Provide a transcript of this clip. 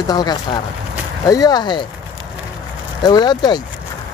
Halkaas saaran ayaahe wadaadday.